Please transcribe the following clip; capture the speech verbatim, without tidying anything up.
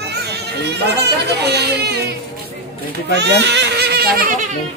Magkano po yung twenty-five yan? Magkano po?